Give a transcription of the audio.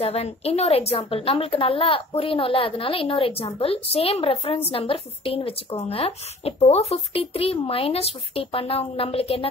7. இன்னொரு எக்ஸாம்பிள் நம்மளுக்கு நல்லா புரியணும்ல, அதனால இன்னொரு example. Same reference number 15 வச்சுக்கோங்க. இப்போ 53 மைனஸ் 50 பண்ணா நம்மளுக்கு என்ன